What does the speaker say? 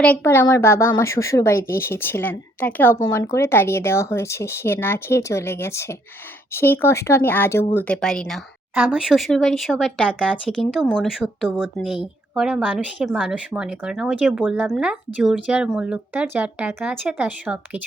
একবার আমার বাবা আমার শ্বশুর বাড়িতে এসেছিলেন, তাকে অপমান করে তাড়িয়ে দেওয়া হয়েছে, সে না খেয়ে চলে গেছে। সেই কষ্ট আমি আজও ভুলতে পারি না। আমার শ্বশুরবাড়ির সবার টাকা আছে, কিন্তু মনুষ্যত্ববোধ নেই। ওরা মানুষকে মানুষ মনে করে না। ওই যে বললাম না, জোর যার মুল্লুক তার, যার টাকা আছে তার সব কিছু।